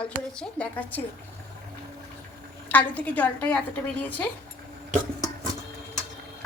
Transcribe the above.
ঝরেছে, দেখাচ্ছি। আলু থেকে জলটাই এতটা বেরিয়েছে।